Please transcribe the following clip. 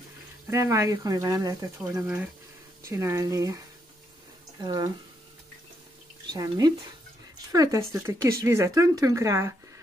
Levágjuk, amivel nem lehetett volna már csinálni semmit. És föltesszük, egy kis vizet öntünk rá.